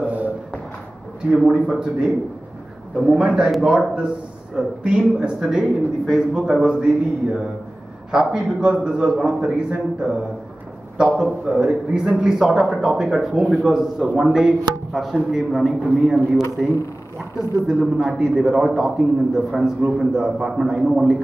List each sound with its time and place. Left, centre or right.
0.0 s a sound: right
1.4 s speech: centre
3.1 s speech: centre